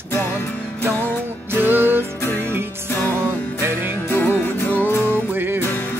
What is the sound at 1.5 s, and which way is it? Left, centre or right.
Music, right.